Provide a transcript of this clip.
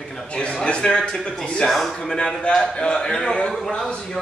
Is there a typical sound coming out of that area? You know, when I was a young